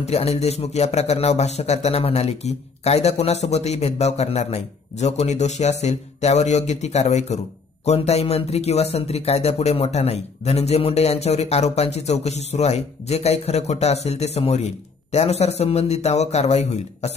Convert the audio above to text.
मंत्री अनिल देशमुख या प्रकरणावर भाष्य करताना म्हणाले की कायदा कोणासोबतही भेदभाव करणार नाही. जो कोणी दोषी असेल त्यावर योग्य ती कारवाई करू. कोणताही मंत्री किंवा संत्री कायद्यापुढे मोठा नाही. धनंजय मुंडे यांच्यावरील आरोपांची चौकशी सुरू आहे. जे काही खरं खोटं असेल ते समोर येईल, त्यानुसार संबंधितांवर कारवाई होईल, असं.